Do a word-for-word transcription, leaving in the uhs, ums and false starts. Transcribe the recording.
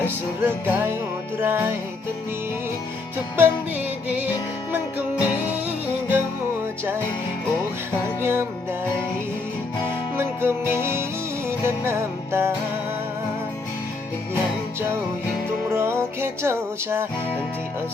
อสุรกายโหดร้ายตัวนี้ ถ้าเป็นดีๆมันก็มี แต่หัวใจอกหักยามใด มันก็มี แต่น้ำตา เป็นหยังเจ้ายังต้องรอแค่เจ้าชาทั้งที่อ